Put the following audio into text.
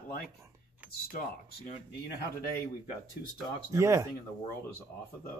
Like stalks. You know how today we've got two stalks and everything in the world is off of those?